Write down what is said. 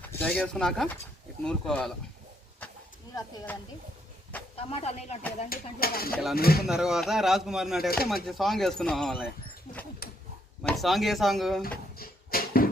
తిరగేసుకున్నాక ఇటు నూరుకోవాలి. నీళ్ళు వస్తాయి కదండి, టమాటాలు నీళ్ళు ఉంటాయి కదండి కంట్లో. ఇలా నూరుకున్న తర్వాత రాజ్ కుమార్ నాటైతే మంచి సాంగ్ వేసుకున్నాం. వాళ్ళ మంచి సాంగ్, ఏ సాంగ్?